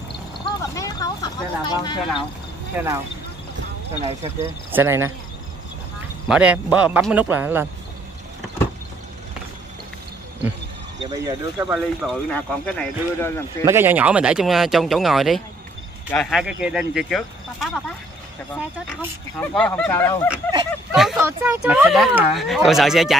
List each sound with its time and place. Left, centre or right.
0.7 s speech: centre
2.8 s speech: centre
4.0 s speech: centre
4.7 s speech: centre
6.2 s speech: centre
11.1 s speech: centre
13.7 s speech: centre